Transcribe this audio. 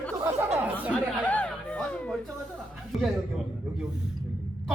멀쩡하잖아. 아니. 아주 멀쩡하잖아. 여기야, 여기 여기 여기 여기 여기.